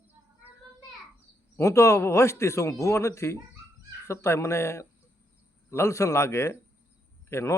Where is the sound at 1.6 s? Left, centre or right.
Left.